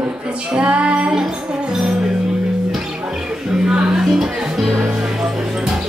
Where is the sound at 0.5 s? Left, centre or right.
Right.